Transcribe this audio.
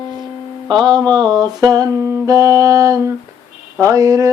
Ama senden ayrı.